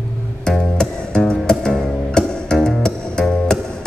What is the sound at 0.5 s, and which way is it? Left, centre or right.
Music, centre.